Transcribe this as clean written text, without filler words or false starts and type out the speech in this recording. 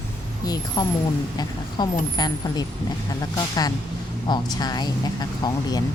มีข้อมูลนะคะข้อมูลการผลิตนะคะแล้วก็การออกใช้นะคะของเหรียญ